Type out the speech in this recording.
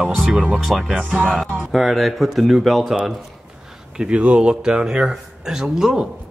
We'll see what it looks like after that. All right, I put the new belt on. Give you a little look down here. There's a little